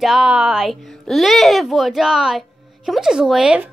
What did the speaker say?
die. Live or die. Can we just live?